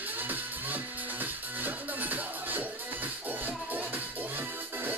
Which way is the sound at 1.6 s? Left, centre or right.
Right.